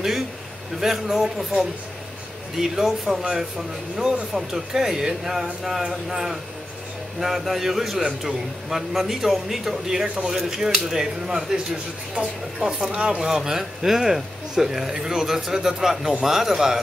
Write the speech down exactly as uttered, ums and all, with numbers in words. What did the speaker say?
Nu de weg lopen van, die loopt van, uh, van het noorden van Turkije naar, naar, naar, naar, naar Jeruzalem toe. Maar, maar niet, om, niet direct om religieuze redenen, maar het is dus het pad, het pad van Abraham, hè? Ja, ja. Zo. Ja, ik bedoel, dat, dat waren nomaden waren.